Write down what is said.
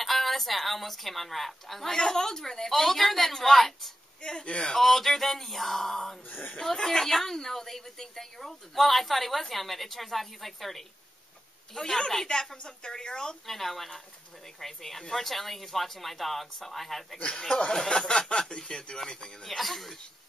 Honestly, I almost came unwrapped. I was like, Well, how old were they? If they're young, older than what? that's right. Yeah. Yeah. Older than young. Well, if they're young, though, they would think that you're older than them. Well, I thought he was young, but it turns out he's like 30. He's not Oh, you don't need that from some 30-year-old. I know, I went completely crazy. Unfortunately, he's watching my dog, so I had to be. You can't do anything in that situation.